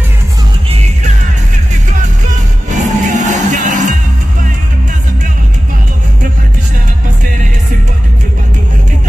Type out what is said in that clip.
Романтичная атмосфера, я сегодня выпаду.